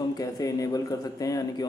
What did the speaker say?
हम कैसे इनेबल कर सकते हैं, यानी कि।